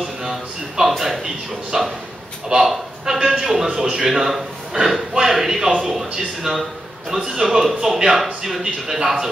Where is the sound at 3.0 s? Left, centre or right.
Centre.